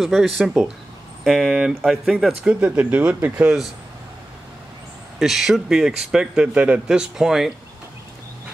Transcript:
It's very simple. And I think that's good that they do it, because it should be expected that at this point